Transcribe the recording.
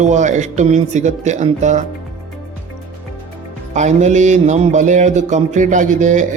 ಎಷ್ಟು ಮೀನು ಸಿಗತ್ತೆ ಅಂತ. ಫೈನಲಿ ನಮ್ಮ ಬಲೆ ಎಳೆದು ಕಂಪ್ಲೀಟ್ ಆಗಿದೆ.